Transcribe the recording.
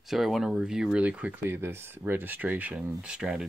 So I want to review really quickly this registration strategy.